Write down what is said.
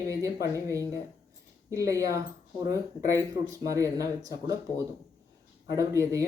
நைவேத்தியம் பண்ணி வைங்க. இல்லையா ஒரு ட்ரை ஃப்ரூட்ஸ் மாதிரி எதனா வச்சா கூட போதும். கடவுள் எதையும்.